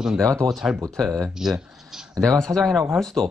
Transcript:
내가 더 잘 못해. 이제 내가 사장이라고 할 수도.